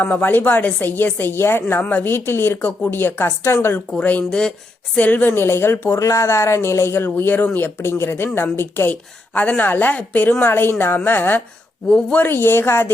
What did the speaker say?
நம்ம வழிபாடு செய்ய செய்ய நம்ம வீட்டில் இருக்கக்கூடிய கஷ்டங்கள் குறைந்து செல்வ நிலைகள், பொருளாதார நிலைகள் உயரும் அப்படிங்கிறது நம்பிக்கை. அதனால பெருமாளை நாம ஒவ்வொரு.